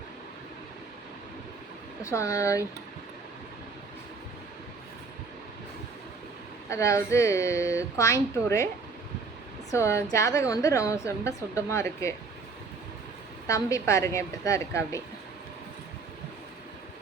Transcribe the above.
So அதாவது Coimbatore. So ஜாதகம் வந்து ரொம்ப சுத்தமாக இருக்குது. தம்பி பாருங்கள், இப்படி தான் இருக்கா அப்படி.